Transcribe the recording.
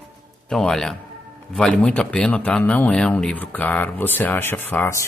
Então, olha, vale muito a pena, tá? Não é um livro caro, você acha fácil.